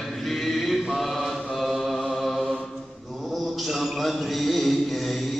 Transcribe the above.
Εγκλήματα. Δόξα Πατρί και.